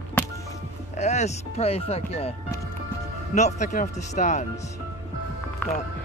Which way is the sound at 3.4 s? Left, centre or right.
Left.